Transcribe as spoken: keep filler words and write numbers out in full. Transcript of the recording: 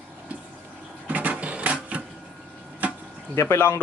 เดี๋ยวไปลอง